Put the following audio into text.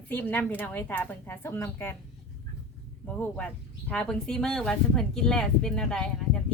ซิมน้ำพี่น้องเอ้ยทาเบิ่งทาส้มน้ำกัน บ่ฮู้ว่าทาเบิ่งซีมือว่าสิเพิ่นกินแล้วสิเป็นแนวใดหั้นนะจัน